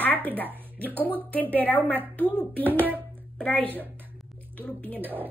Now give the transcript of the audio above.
Rápida de como temperar uma tulipinha pra janta. Tulipinha mesmo.